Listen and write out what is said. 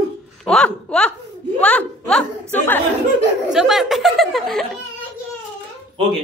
ವಾಹ್ ವಾಹ್ ವಾಹ್ ವಾಹ್, super super. Okay.